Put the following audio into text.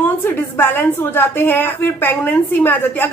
Disbalance हो जाते हैं, फिर प्रेगनेंसी में आ जाती है।